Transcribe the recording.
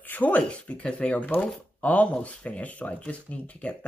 choice because they are both almost finished, so I just need to get